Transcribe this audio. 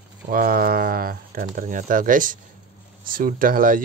Wah, dan ternyata guys sudah layu.